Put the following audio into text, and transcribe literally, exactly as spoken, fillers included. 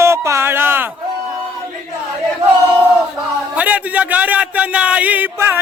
गोपाळा, अरे तुझ्या घरात नाही.